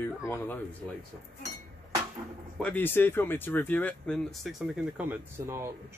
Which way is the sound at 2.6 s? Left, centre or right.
Centre.